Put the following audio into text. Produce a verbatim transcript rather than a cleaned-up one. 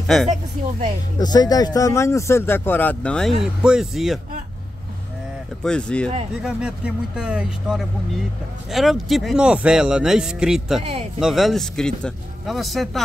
Eu sei que o senhor vê. Eu sei da história, mas não sei decorado não. É em poesia. É, é poesia. É. Antigamente tinha muita história bonita. Era tipo novela, né? Escrita. É, novela escrita. Tava sentado.